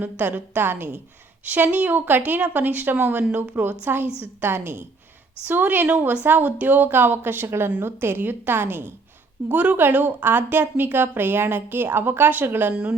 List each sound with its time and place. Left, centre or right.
0.0 s a woman's voice: right
9.5 s a woman's voice: right